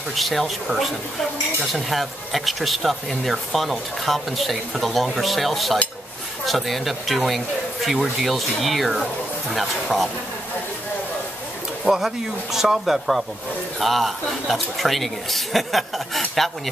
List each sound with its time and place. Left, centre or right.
0.1 s speech: centre
11.8 s speech: centre